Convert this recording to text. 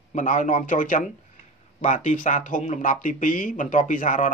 មិនឲ្យនាំចូលចិន បាទ ទីផ្សារធំលំដាប់ទី2 បន្ទាប់ពីសហរដ្ឋ